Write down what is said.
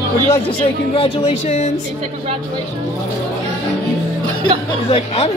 Would you like to say congratulations? Can you say congratulations? He's like, I'm